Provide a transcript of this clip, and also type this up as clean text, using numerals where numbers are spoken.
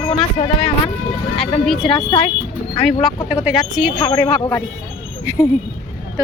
সর্বনাশ হয়ে যাবে আমার, একদম বিচ রাস্তায় আমি ব্লগ করতে করতে যাচ্ছি, ভাগরে ভাগো গাড়ি। তো।